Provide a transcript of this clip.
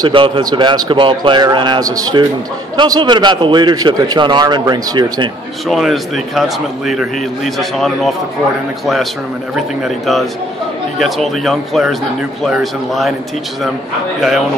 Both as a basketball player and as a student. Tell us a little bit about the leadership that Sean Armand brings to your team. Sean is the consummate leader. He leads us on and off the court, in the classroom, and everything that he does. He gets all the young players and the new players in line and teaches them the Iona